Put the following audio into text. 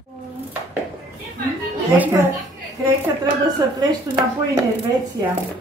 Cred că trebuie să pleci tu înapoi în Elveția.